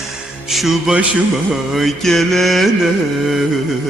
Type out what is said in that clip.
Şu başıma gelene.